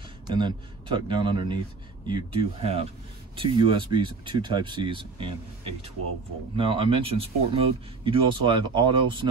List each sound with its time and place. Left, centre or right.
0.3 s speech: centre
6.5 s speech: centre